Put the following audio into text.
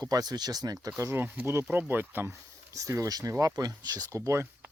Копати свій часник. Та кажу, буду пробувати там стрілочною лапою чи скобою.